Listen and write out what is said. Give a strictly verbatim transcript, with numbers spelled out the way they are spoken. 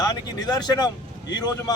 దానికి నిదర్శనం ఈరోజు మా.